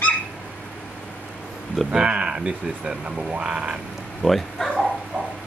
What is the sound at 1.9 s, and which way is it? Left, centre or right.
Speech, right.